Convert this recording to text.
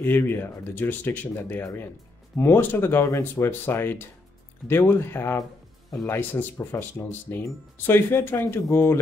area or the jurisdiction that they are in. Most of the government's website, they will have a licensed professional's name. So if you're trying to go,